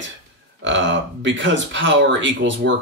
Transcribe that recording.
Because power equals work.